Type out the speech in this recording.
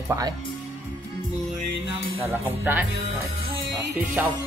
Phải, đây là hông trái. Ở phía sau.